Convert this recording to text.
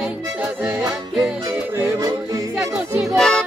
É aquele reboliço. É contigo.